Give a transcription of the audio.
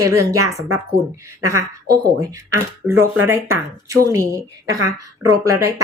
เรื่องยากสำหรับคุณนะคะ โอ้โหอ่ะรบแล้วได้ตังค์ช่วงนี้นะคะ รบแล้วได้